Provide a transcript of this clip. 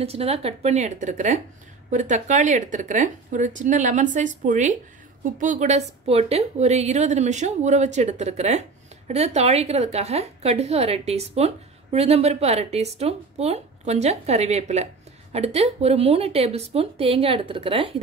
சின்னதாக கட் பண்ணி எடுத்துருக்கிறேன். ஒரு தக்காளி எடுத்துருக்கிறேன். ஒரு சின்ன லெமன் சைஸ் புளி உப்பு கூட போட்டு ஒரு 20 நிமிஷம் ஊற வச்சு எடுத்துருக்கிறேன். அடுத்து தாளிக்கிறதுக்காக கடுகு அரை டீஸ்பூன், உளுந்தம்பருப்பு அரை டீஸ்பூன், கொஞ்சம் கறிவேப்பிலை. அடுத்து ஒரு 3 டேபிள் ஸ்பூன் தேங்காய் எடுத்துருக்கிறேன்.